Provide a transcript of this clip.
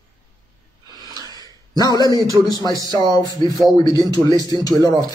Now, let me introduce myself before we begin to listen to a lot of